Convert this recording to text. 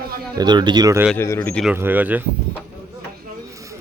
এদেরও DG load হয়ে গেছে, এদেরও ডিজি লোড হয়ে গেছে।